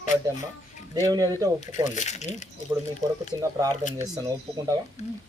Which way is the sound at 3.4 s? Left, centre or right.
Centre.